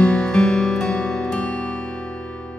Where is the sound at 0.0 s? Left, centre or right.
Centre.